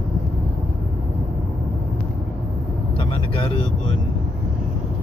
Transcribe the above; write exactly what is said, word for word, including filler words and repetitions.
Taman Negara pun.